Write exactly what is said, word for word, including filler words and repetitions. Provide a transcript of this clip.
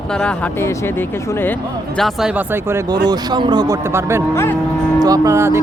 আপনারা হাটে এসে দেখে শুনে যাচাই বাছাই করে গরু সংগ্রহ করতে পারবেন। তো আপনারা।